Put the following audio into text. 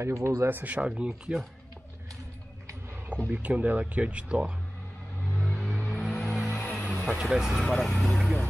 Aí eu vou usar essa chavinha aqui, ó, com o biquinho dela aqui, ó, de Torx, pra tirar esses parafusos aqui, ó.